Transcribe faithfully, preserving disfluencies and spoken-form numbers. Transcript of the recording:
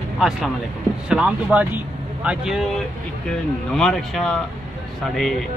अस्सलाम वालेकुम। सलाम तो बाद जी अज एक नवां रिक्शा साढ़े।